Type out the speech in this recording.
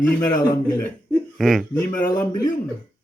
Nimer alan bile. Hı. Nimer alan biliyor musun?